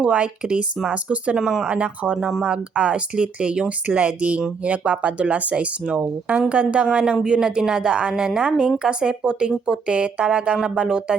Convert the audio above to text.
White Christmas, gusto ng mga anak ko na mag-slitly, yung sledding, yung nagpapadulas sa snow. Ang ganda nga ng view na dinadaanan namin kasi puting-puti, talagang nabalutan.